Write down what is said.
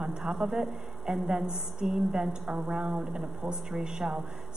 On top of it, and then steam bent around an upholstery shell.